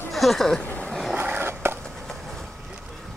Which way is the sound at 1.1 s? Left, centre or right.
Right.